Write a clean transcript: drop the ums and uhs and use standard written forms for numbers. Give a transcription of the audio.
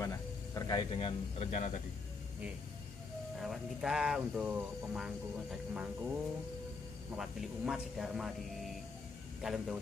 Gimana terkait dengan rencana tadi? Oke. Harapan kita untuk pemangku dari pemangku mewakili umat sedharma di Galengdowo.